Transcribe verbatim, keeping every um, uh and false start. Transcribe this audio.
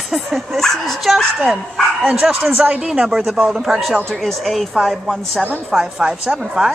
This is Justin, and Justin's I D number at the Baldwin Park Shelter is A five one seven five five seven five.